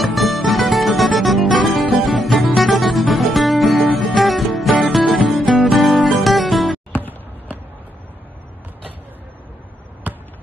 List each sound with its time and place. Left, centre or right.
0.0 s music: centre
7.0 s basketball bounce: right
10.1 s basketball bounce: right